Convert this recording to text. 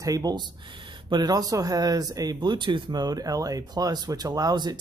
Tables, but it also has a Bluetooth mode, LA+, which allows it